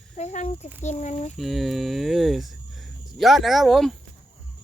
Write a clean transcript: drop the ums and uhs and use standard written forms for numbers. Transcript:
ปลาช่อนจะกินมันไหม สุดยอดนะครับผม